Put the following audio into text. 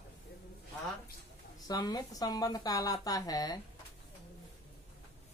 हाँ। सममित संबंध कहलाता है।